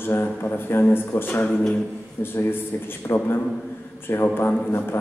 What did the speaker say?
Że parafianie zgłaszali mi, że jest jakiś problem. Przyjechał Pan i naprawił.